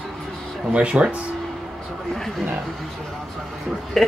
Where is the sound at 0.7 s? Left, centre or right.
Centre.